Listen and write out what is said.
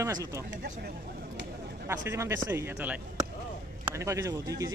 মাছ তো 5 কেজি মান দিচ্ছে এতলাই, মানে কয় কেজি হবো? 2 কেজি।